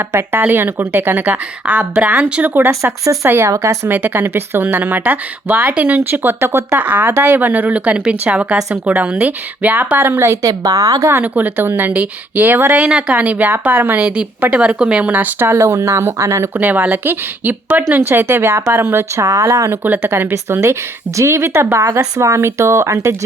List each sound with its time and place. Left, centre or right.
0.1 s a woman's voice: right
3.5 s speech: right
3.8 s a woman's voice: right
6.7 s speech: right
10.4 s a woman's voice: right
11.2 s speech: right
12.7 s a woman's voice: centre; by 16.5 s right
16.6 s a woman's voice: right
19.2 s speech: right
19.7 s a woman's voice: right